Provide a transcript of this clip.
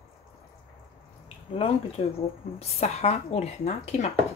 Langue de veau بالصحة والهنا كيما قلت.